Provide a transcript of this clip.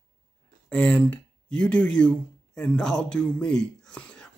And you do you, and I'll do me.